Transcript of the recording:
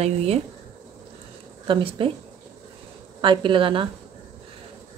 हुई है, तो हम इस पर पाइपिंग लगाना।